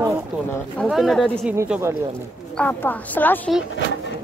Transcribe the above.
Tuh, nah. Mungkin ada di sini, coba lihat nih. Apa? Selasi.